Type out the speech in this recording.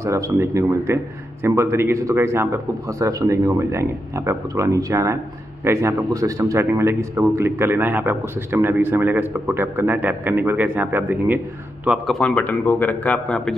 सारे ऑप्शन देखने को मिलते हैं सिंपल तरीके से। तो गाइस यहाँ पे आपको बहुत सारे ऑप्शन देखने को मिल जाएंगे। यहाँ पे आपको थोड़ा नीचे आना है। गाइस यहाँ पे आपको सिस्टम सेटिंग मिलेगी, इस पर आपको क्लिक कर लेना है। यहाँ पे आपको सिस्टम नेविगेशन मिलेगा, इस पर आपको टैप करना है। टैप करने के बाद गाइस यहाँ पे आप देखेंगे तो आपका फ़ोन बटन पर होकर रखा है। आपको यहाँ पे